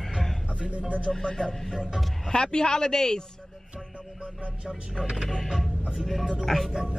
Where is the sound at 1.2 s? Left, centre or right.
Left.